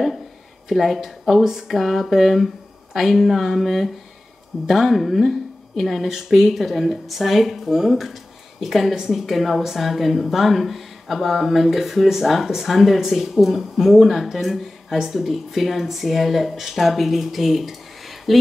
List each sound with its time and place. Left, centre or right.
0.7 s speech: centre